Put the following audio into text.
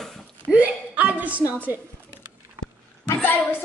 I just smelt it. I thought it was.